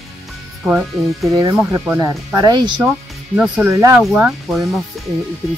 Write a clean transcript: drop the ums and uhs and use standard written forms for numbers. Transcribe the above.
Que debemos reponer. Para ello, no solo el agua, podemos utilizar.